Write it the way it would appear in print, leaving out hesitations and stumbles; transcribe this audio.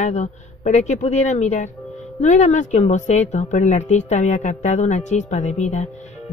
Para que pudiera mirar. No era más que un boceto, pero el artista había captado una chispa de vida.